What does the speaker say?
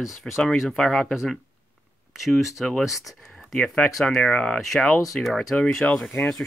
For some reason, Firehawk doesn't choose to list the effects on their shells, either artillery shells or canister